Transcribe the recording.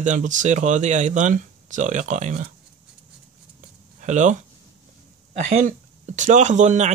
إذا بتصير هذه أيضا زاوية قائمة. حلو. الحين تلاحظوا أن.